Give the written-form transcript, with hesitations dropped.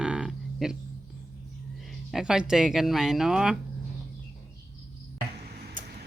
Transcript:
แล้วค่อยเจอกันใหม่เนาะ